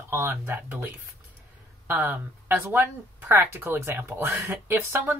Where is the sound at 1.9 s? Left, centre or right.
Right.